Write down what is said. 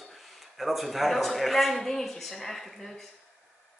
En dat vindt hij dan Dat soort echt. Kleine dingetjes zijn eigenlijk het leukste.